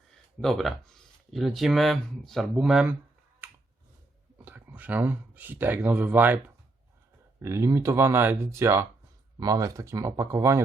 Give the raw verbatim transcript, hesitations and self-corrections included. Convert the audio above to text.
Dobra. I lecimy z albumem. Tak, muszę. Sitek, nowy vibe. Limitowana edycja. Mamy w takim opakowaniu.